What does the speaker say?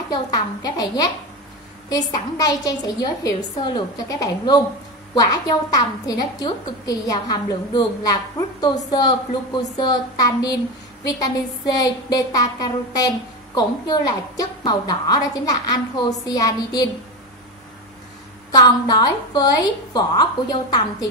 Dâu tằm các bạn nhé. Thì sẵn đây Trang sẽ giới thiệu sơ lược cho các bạn luôn. Quả dâu tằm thì nó chứa cực kỳ giàu hàm lượng đường là fructose, glucose, tannin, vitamin C, beta carotene cũng như là chất màu đỏ đó chính là anthocyanidin. Còn đối với vỏ của dâu tằm thì